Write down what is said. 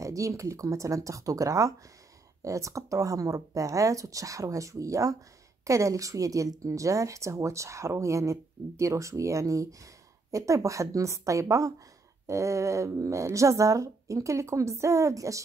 هذه يمكن لكم مثلا تاخذوا قرعه تقطعوها مربعات وتشحروها شوية، كذلك شوية ديال الدنجال حتى هو تشحروه، يعني ديروه شوية يعني يطيب واحد نص طيبة. الجزر، يمكن لكم بزاف د الأشياء.